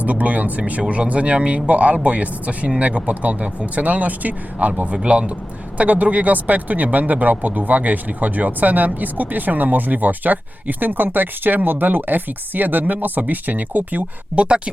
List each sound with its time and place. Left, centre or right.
0.0 s speech: right
5.0 s speech: right
5.7 s speech: right
14.3 s speech: right